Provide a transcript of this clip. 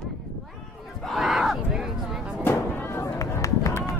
Are actually very expensive.